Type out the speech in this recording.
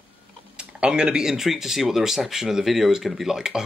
I'm going to be intrigued to see what the reception of the video is going to be like. I